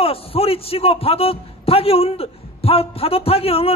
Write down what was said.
소리치고 파도 타기 응원.